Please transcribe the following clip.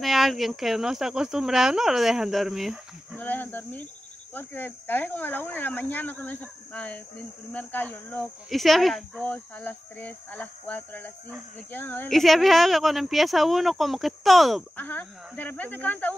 Alguien que no está acostumbrado no lo dejan dormir. No lo dejan dormir. Porque tal vez como a la 1 de la mañana comienza el primer gallo loco. A las 2, a las 3, a las 4, a las 5. Que llegan a ver. Y se ha fijado que cuando empieza uno como que todo. Ajá. De repente canta.